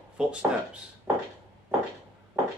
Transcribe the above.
Footsteps.